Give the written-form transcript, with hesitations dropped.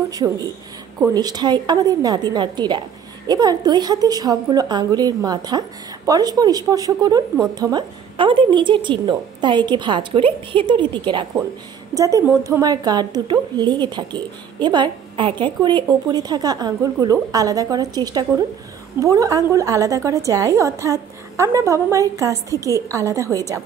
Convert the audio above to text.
সঙ্গী, কনিষ্ঠায় আমাদের নাতি নাতনিরা। এবার দুই হাতে সবগুলো আঙুলের মাথা পরস্পর স্পর্শ করুন। মধ্যমা আমাদের নিজের চিহ্ন, তাই একে ভাঁজ করে ভেতরের দিকে রাখুন যাতে মধ্যমার গাঁট দুটো লেগে থাকে। এবার এক এক করে ওপরে থাকা আঙ্গুলগুলো আলাদা করার চেষ্টা করুন। বড় আঙ্গুল আলাদা করা যায়, অর্থাৎ আমরা বাবা মায়ের কাছ থেকে আলাদা হয়ে যাব।